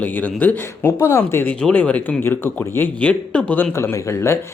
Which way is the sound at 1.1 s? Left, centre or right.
Left.